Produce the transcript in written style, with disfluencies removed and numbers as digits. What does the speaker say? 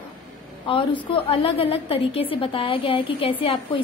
और उसको अलग अलग तरीके से बताया गया है कि कैसे आपको।